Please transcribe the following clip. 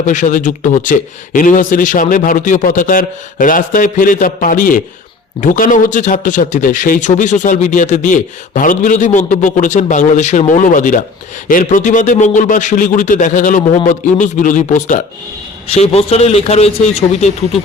সাথে যুক্ত হচ্ছে। ইউনিভার্সিটির সামনে ভারতীয় পতাকার রাস্তায় ফেলে তা পাড়িয়ে ঢোকানো হচ্ছে ছাত্রছাত্রীদের। সেই ছবি সোশ্যাল মিডিয়াতে দিয়ে ভারত বিরোধী মন্তব্য করেছেন বাংলাদেশের মৌলবাদীরা। এর প্রতিবাদে মঙ্গলবার শিলিগুড়িতে দেখা গেল মোহাম্মদ ইউনূস বিরোধী পোস্টার। সেই পোস্টারে লেখা রয়েছে, এই ছবিতে থুতু।